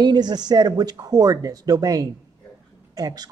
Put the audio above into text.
Is a set of which coordinates? Domain. X.